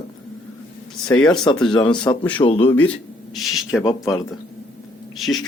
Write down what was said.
Seyyar satıcıların satmış olduğu bir şiş kebap vardı. Şiş.